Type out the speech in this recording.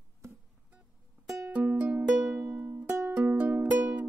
(no speech)